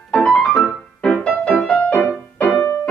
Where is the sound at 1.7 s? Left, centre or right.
Left.